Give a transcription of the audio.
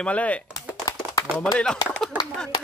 Mali. Oh, mali lang.